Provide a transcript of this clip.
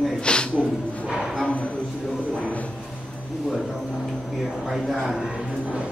Ngày cuối cùng của năm là tôi xin lỗi bởi vì cũng vừa trong kia quay ra.